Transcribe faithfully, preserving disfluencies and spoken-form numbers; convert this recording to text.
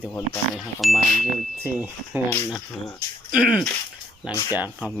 ทุกคนตอนนี้เราก็มาอยู่ที่เฮือนนะฮะ หลังจากเขา